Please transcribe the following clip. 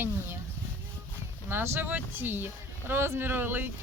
На животі. Розмір великий.